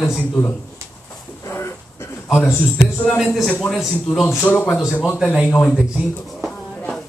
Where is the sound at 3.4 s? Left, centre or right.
Centre.